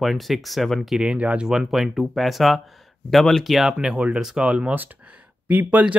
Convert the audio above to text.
0.67 की रेंज, आज 1.2 पैसा डबल किया अपने होल्डर्स का ऑलमोस्ट। पीपल।